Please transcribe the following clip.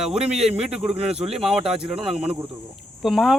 உரிமையை மீட்டு கொடுக்கணும்னு சொல்லி மாவட்ட ஆட்சியரிடம் நாங்கள் மனு கொடுத்துருக்கோம். இப்போ.